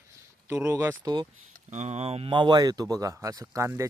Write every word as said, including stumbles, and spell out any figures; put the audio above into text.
तो रोग असतो अं, मावा येतो बघा, असं कांद्या.